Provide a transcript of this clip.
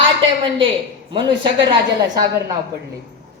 आहे म्हणले, म्हणून सगर राजाला सागर नाव पडले.